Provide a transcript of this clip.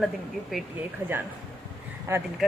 Aladdin की पेटी है, खजाना, अलादीन का।